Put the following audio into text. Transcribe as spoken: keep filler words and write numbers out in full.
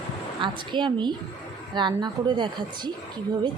আজকে আমি রান্না করে দেখাচ্ছি কিভাবে।